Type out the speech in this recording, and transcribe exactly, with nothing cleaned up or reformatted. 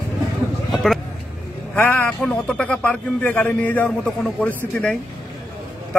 আপনারা হ্যাঁ, এখন অত টাকা পার্কিং দিয়ে গাড়ি নিয়ে যাওয়ার মতো কোনো পরিস্থিতি নেই।